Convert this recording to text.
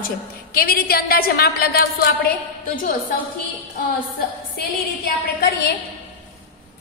છે. કેવી રીતે અંદાજે માપ લગાવશું આપણે? તો જો સૌથી સહેલી રીતે આપણે કરીએ.